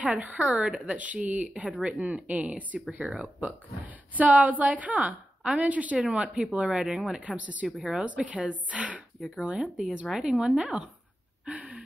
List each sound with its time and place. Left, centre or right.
0.0 s a woman's voice: right
5.4 s speech: centre
5.7 s speech: right
5.9 s speech: centre
10.0 s speech: centre
10.3 s speech: centre
11.4 s a sound: right